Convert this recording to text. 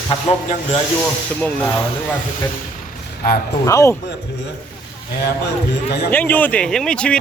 พัดลมยังเหลืออยู่ ชั่วโมงหนึ่ง หรือว่าสิเป็นตู้ เอ้า มือถือ แอร์มือถือก็ยัง ยังอยู่ติ ยังมีชีวิต